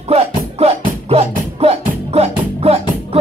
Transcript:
Clap, clap, clap, clap, clap, clap.